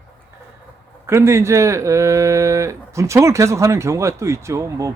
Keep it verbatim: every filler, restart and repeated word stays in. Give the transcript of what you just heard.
그런데 이제 에, 분촉을 계속하는 경우가 또 있죠. 뭐.